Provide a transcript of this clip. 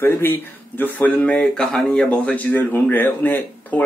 फिर भी जो फिल्म में कहानी या बहुत सारी चीजें ढूंढ रहे हैं उन्हें थोड़ा।